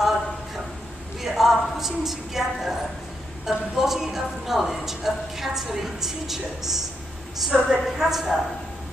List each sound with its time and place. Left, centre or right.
1.2 s a woman's voice: centre